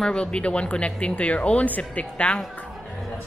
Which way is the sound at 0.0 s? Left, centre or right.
Centre.